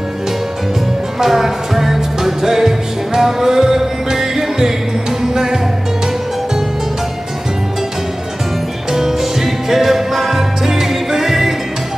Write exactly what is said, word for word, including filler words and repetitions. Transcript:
My transportation, I wouldn't be needing that. She kept my T V.